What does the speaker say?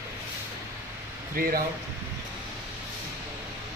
3 round.